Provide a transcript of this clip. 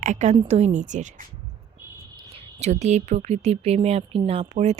একান্তই নিজের। যদি এই প্রকৃতির প্রেমে আপনি না পড়ে।